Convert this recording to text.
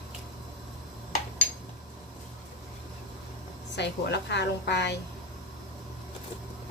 ใส่โหระพาลงไป